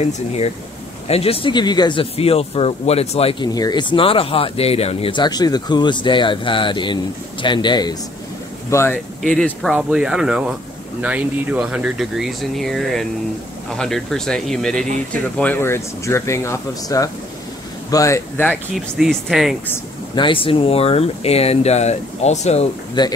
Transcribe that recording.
In here. And just to give you guys a feel for what it's like in here, it's not a hot day down here. It's actually the coolest day I've had in 10 days. But it is probably, I don't know, 90 to 100 degrees in here and 100% humidity to the point where it's dripping off of stuff. But that keeps these tanks nice and warm, and also the